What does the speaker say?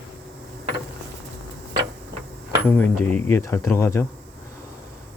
그러면 이제 이게 잘 들어가죠.